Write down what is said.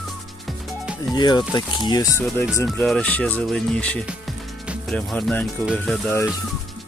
Є отакі ось екземпляри ще зеленіші. Прям гарненько виглядають.